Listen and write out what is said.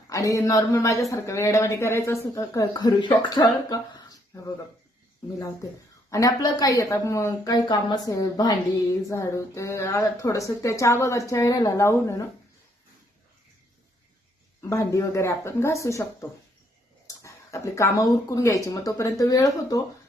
आणि नॉर्मल माझ्यासारखं वेड्यावानी करायचं असेल तर करू शकता बरं का. हे बघा, मी लावते. आणि आपलं काही आता मग काही काम असेल, भांडी झाडू, ते थोडंसं त्याच्या अगोदर चेहऱ्याला लावून आहे ना भांडी वगैरे आपण घासू शकतो. आपली कामं उरकून घ्यायची, मग तोपर्यंत वेळ होतो.